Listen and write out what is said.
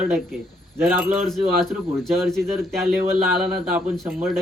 टक्के जर आपलं वर्षी वासरू पुढच्या वर्षी जर त्या लेवलला आला ना, तर आपण 100.